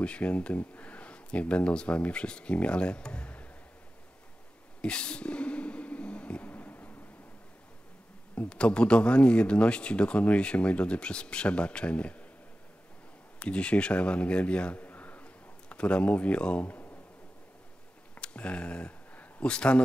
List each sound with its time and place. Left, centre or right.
0.0 s speech: left
4.8 s a sound: left
8.5 s speech: centre
13.4 s a man's voice: left
18.2 s a sound: left
19.4 s speech: left